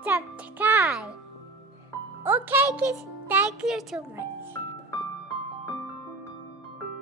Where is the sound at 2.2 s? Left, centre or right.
Centre.